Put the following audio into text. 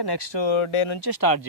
Next day నుంచి start.